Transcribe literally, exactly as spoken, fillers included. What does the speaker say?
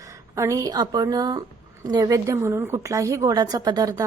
आणि आपण नैवेद्य म्हणून कुठलाही गोडाचा पदार्थ.